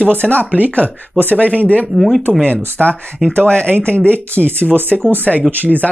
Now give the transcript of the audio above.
Se você não aplica, você vai vender muito menos, tá? Então é entender que se você consegue utilizar